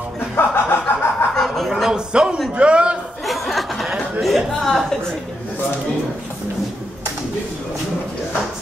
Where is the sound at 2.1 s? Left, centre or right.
Centre.